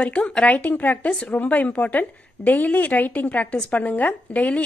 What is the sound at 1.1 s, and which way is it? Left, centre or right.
Speech, centre.